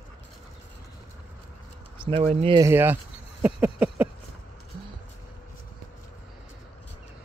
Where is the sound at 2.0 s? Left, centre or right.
Right.